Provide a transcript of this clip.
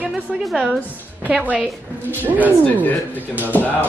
Goodness, look at those. Can't wait. You guys did good picking those out.